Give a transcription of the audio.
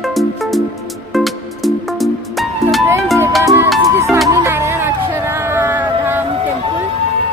ତ ଫ୍ରେଣ୍ଡସ୍, ଏବେ ଆମେ ଆସିଛୁ ସ୍ୱାମୀ ନାରାୟଣ ଅକ୍ଷରଧାମ ଟେମ୍ପଲ।